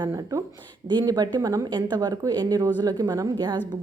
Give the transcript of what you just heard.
అన్నట్టు. దీన్ని బట్టి మనం ఎంతవరకు ఎన్ని రోజులకి మనం గ్యాస్ బుక్.